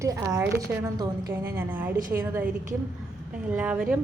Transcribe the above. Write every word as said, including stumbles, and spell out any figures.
Add ചെയ്യണമെന്ന് തോന്നിക്കഴിഞ്ഞാൽ ഞാൻ ആഡ് ചെയ്യുന്നതായിരിക്കും. അപ്പം എല്ലാവരും.